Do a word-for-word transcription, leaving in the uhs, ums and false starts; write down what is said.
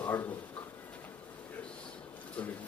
Hard work. Yes. So.